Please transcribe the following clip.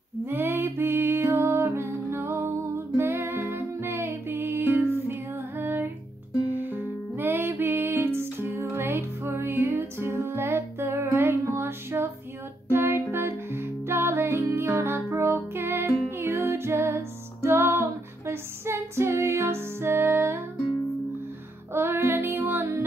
Maybe you're an old man, maybe you feel hurt. Maybe it's too late for you to let the rain wash off your dirt. But darling, you're not broken, you just don't listen to yourself or anyone.